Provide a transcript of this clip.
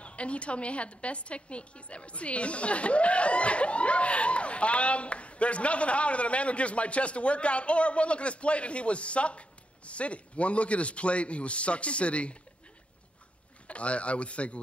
And he told me I had the best technique he's ever seen. There's nothing hotter than a man who gives my chest a workout, or one look at his plate and he was Suck City. One look at his plate and he was Suck City. I would think it